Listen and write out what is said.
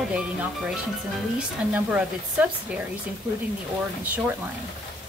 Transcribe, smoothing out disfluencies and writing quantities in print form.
Consolidating operations and leased a number of its subsidiaries, including the Oregon Shortline.